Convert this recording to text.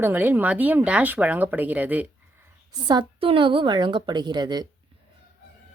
மதியம் டேஷ் வழங்கப்படுகிறது. சத்துணவு வழங்கப்படுகிறது.